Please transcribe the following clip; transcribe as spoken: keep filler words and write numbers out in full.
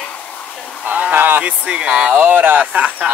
Ajá. Aquí sigue. Ahora sí.